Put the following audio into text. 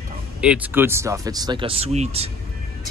It's good stuff. It's like a sweet.